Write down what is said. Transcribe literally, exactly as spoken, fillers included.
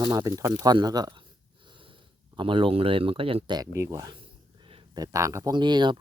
เข้ามาเป็นท่อนๆแล้วก็ เอามาลงเลยมันก็ยังแตกดีกว่า แต่ต่างกับพวกนี้ครับ